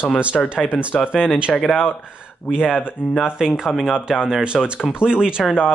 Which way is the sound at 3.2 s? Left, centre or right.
Centre.